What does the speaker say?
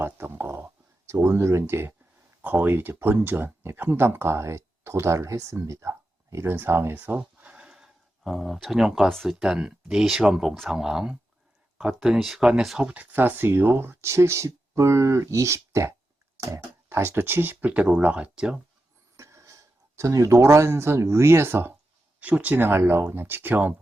올라왔던 거. 오늘은 이제 거의 이제 본전 평단가에 도달을 했습니다. 이런 상황에서 천연가스 일단 4시간 봉 상황, 같은 시간에 서부 텍사스유 70불 20대, 다시 또 70불대로 올라갔죠. 저는 이 노란 선 위에서 숏 진행하려고 그냥 지켜만.